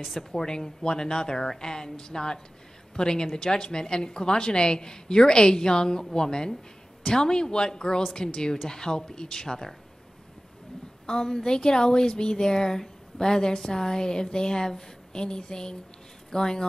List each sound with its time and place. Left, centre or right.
0.3 s a woman's voice: left
7.1 s a woman's voice: left
11.1 s a woman's voice: left